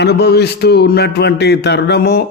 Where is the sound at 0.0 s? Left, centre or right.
Left.